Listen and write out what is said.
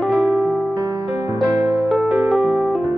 (no speech)